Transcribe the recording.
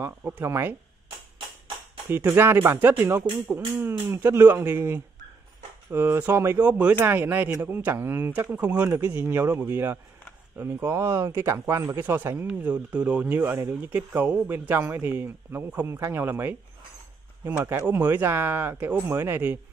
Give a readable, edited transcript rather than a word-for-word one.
Đó, ốp theo máy. Thì thực ra thì bản chất thì nó cũng chất lượng thì so mấy cái ốp mới ra hiện nay thì nó cũng chẳng, chắc cũng không hơn được cái gì nhiều đâu, bởi vì là mình có cái cảm quan và cái so sánh rồi từ đồ nhựa này rồi những kết cấu bên trong ấy thì nó cũng không khác nhau là mấy. Nhưng mà cái ốp mới ra, cái ốp mới này thì.